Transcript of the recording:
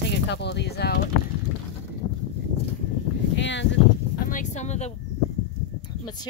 Take a couple of these out. And unlike some of the materials,